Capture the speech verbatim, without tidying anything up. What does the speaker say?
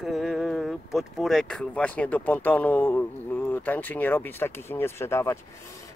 Podpórek właśnie do pontonu, ten, czy nie robić takich i nie sprzedawać.